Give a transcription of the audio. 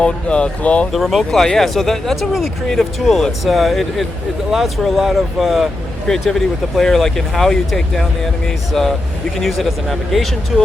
Claw. The remote claw, yeah. So that's a really creative tool. It allows for a lot of creativity with the player, like in how you take down the enemies. You can use it as a navigation tool.